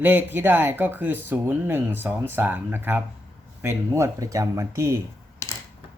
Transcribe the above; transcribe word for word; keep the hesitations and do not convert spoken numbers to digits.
เลขที่ได้ก็คือ ศูนย์ หนึ่ง สอง สาม นะครับ เป็นงวดประจำวันที่